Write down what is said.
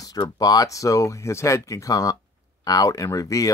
Masterbot, so his head can come out and reveal.